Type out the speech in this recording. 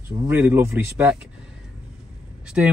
It's a really lovely spec. Steering